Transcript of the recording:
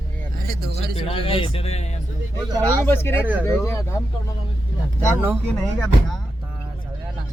अरे दोघांनी. मित्रांनो, आता जाऊया.